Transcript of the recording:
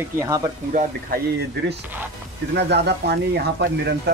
कि यहाँ पर पूरा दिखाइए ये दृश्य, कितना ज़्यादा पानी यहाँ पर निरंतर।